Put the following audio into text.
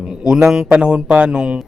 Unang panahon pa nung